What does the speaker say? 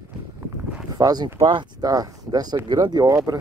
Fazem parte dessa grande obra.